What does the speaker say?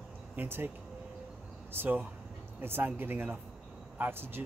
Intake, so it's not getting enough oxygen.